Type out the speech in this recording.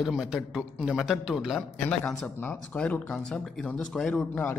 இது மெத்தட் 2. இந்த மெத்தட் 2வில் என்ன கான்செப்ட்னா square root concept. இது வந்து ஸ்கொயர் ரூட்னு.